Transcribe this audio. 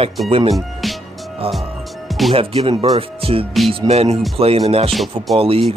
The women who have given birth to these men who play in the National Football League.